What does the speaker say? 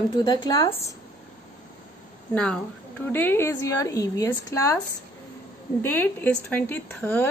To the class. Now today is your EVS class. Date is 23rd.